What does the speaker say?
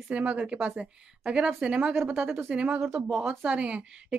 Cinema घर के पास है। अगर आप सिनेमा घर बताते तो सिनेमा घर तो बहुत सारे हैं।